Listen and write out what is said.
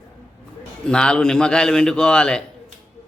4 నిమ్మకాయలు పిండుకోవాలి.